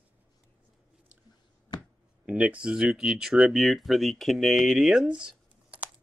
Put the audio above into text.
Nick Suzuki tribute for the Canadiens.